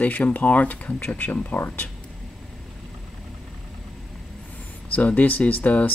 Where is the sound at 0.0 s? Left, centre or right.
Left.